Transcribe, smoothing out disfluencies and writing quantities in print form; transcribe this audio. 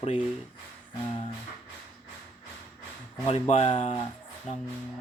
Free. Kung halimbawa ng